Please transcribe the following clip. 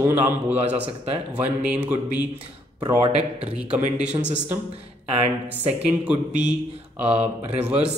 दो नाम बोला जा सकता है। One name could be product recommendation system and second could be reverse.